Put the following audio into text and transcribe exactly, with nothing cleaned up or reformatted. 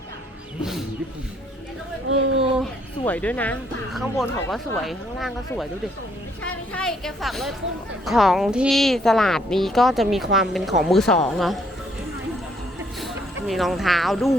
เออสวยด้วยนะ ข้างบนเขาก็สวย ข้างล่างก็สวยดูดิ ไม่ใช่ไม่ใช่ แกฝากเลยกุ้ง ของที่ตลาดนี้ก็จะมีความเป็นของมือสองเนาะ มีรองเท้าด้